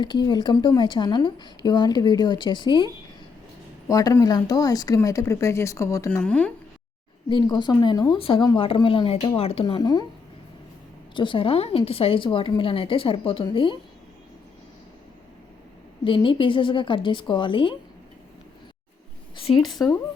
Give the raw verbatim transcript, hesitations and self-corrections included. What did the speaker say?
Welcome to my channel. ఇవాళ video వచ్చేసి water మిలన్తో ice cream అయితే ప్రిపేర్ చేసుకోబోతున్నాము. దీనికోసం నేను సగం వాటర్ మిలన్ అయితే వాడుతున్నాను. చూసారా, ఇంత size water melon అయితే సరిపోతుంది. దీన్ని పీసెస్గా కట్ చేసుకోవాలి. సీడ్స్.